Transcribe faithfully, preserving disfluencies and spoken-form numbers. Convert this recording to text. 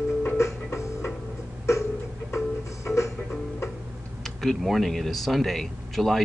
Good morning. It is Sunday, July